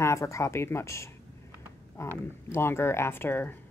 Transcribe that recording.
Have or copied much longer after.